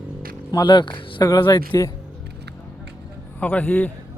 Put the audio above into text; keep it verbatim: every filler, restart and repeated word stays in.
मालक सगळंच आहेत ते. हो का ही.